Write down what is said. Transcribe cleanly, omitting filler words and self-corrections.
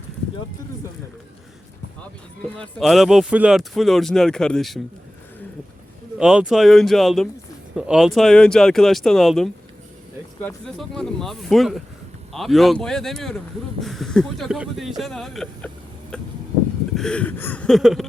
Yaptırırız onları. Abi iznin varsa. Araba full artı full orijinal kardeşim. 6 ay önce aldım. 6 ay önce arkadaştan aldım. Ekspertize sokmadın mı abi? Full. Yok. Abi ben boya demiyorum. Bu koca kapı değişen abi.